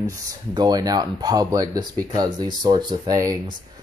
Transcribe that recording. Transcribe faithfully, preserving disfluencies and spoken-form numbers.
Going out in public just because these sorts of things.